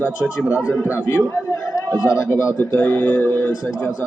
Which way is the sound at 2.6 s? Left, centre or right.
Left.